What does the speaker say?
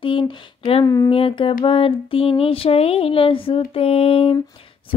రమ్యకవర్దిని శైలసుతే.